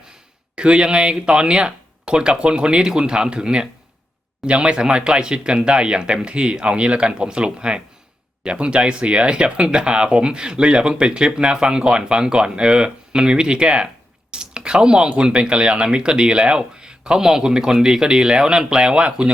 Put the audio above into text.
คือยังไงตอนเนี้ยคนกับคนคนนี้ที่คุณถามถึงเนี่ย ยังไม่สามารถใกล้ชิดกันได้อย่างเต็มที่เอางี้แล้วกันผมสรุปให้ อย่าเพิ่งใจเสีย อย่าเพิ่งด่าผมหรืออย่าเพิ่งปิดคลิปนะฟังก่อนฟังก่อนเออ มันมีวิธีแก้ เขามองคุณเป็นกัลยาณมิตรก็ดีแล้ว เขามองคุณเป็นคนดีก็ดีแล้ว นั่นแปลว่าคุณ